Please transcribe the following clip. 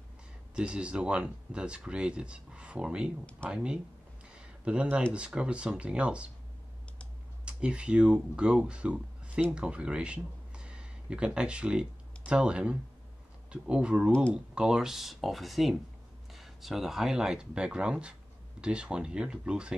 This is the one that's created for me, by me. But then I discovered something else. If you go through theme configuration, you can actually tell him to overrule colors of a theme. So the highlight background, this one here, the blue thing.